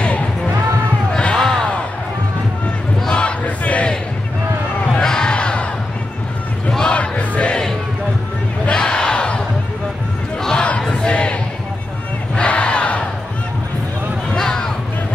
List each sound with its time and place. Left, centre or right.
1.1 s basketball bounce: centre
3.1 s battle cry: left
5.0 s crowd: centre
6.9 s music: left
8.6 s battle cry: centre
10.4 s battle cry: centre
12.4 s battle cry: left
14.3 s a sound: centre